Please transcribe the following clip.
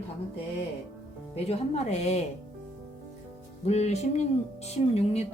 담을 때 메주 한 마리에 물 16리터.